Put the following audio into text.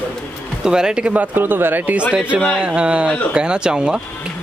तो वैरायटी की बात करूँ तो वैरायटी इस टाइप से मैं कहना चाहूँगा।